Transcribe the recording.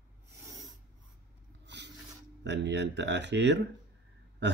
Dan yang terakhir,